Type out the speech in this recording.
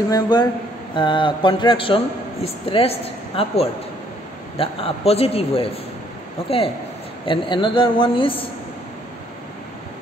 Remember, contraction is traced upward, the positive wave. Okay, and another one is.